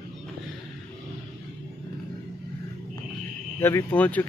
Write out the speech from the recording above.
अभी पहुंच चुके।